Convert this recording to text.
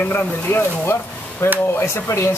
En Grandes Ligas de jugar, pero esa experiencia.